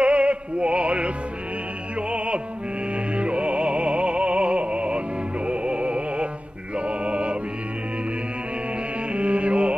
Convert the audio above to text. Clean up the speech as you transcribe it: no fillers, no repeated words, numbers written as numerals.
Qual sia tiranno la mia.